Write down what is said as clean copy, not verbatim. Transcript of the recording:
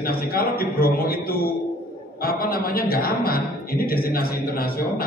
Kalau di Bromo itu apa namanya nggak aman, ini destinasi internasional.